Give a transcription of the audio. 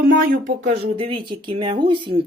Маю покажу, дивіться, які м'ягусінькі.